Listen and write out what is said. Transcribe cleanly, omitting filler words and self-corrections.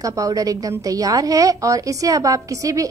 का पाउडर एकदम तैयार है और इसे अब आप किसी भी